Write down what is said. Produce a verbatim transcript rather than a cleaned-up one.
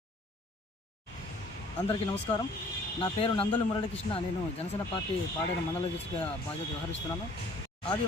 అందరికీ నమస్కారం. నా పేరు నందలు మురళీకృష్ణ. నేను జనసేన పార్టీ పాడేరు మండల అధ్యక్షుడిగా బాధ్యత వ్యవహరిస్తున్నాను. ఆది.